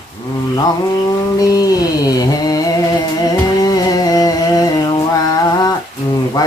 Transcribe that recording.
Nong ni wa.